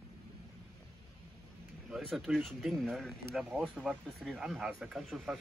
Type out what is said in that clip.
Das ist natürlich ein Ding, ne? Da brauchst du was, bis du den anhast. Da kannst du schon fast.